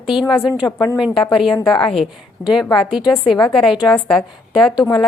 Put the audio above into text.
3 वाजून 56 मिनिटापर्यंत आहे. जे वातीच्या सेवा करायच्या असतात त्या तुम्हाला.